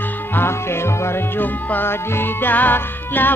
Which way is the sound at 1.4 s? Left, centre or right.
Left.